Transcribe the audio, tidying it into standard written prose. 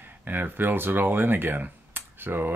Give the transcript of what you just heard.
And it fills it all in again. So.